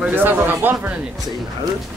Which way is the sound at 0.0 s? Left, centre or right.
Right.